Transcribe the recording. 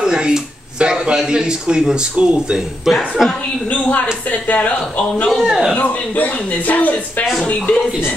Backed by the East Cleveland school thing. But that's why he knew how to set that up on Noble. Yeah, he's been doing this. That's his family business.